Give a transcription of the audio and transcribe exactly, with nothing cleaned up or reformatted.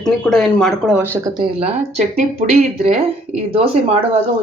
ಚಟ್ನಿ ಕೂಡ ಏನು ಮಾಡ್ಕೊಳ್ಳೋ ಅವಶ್ಯಕತೆ ಇಲ್ಲ. ಚಟ್ನಿ ಪುಡಿ ಇದ್ದರೆ ಈ ದೋಸೆ ಮಾಡುವಾಗ.